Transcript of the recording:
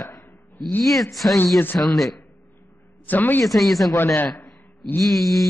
一层一层的，怎么一层一层过呢？一。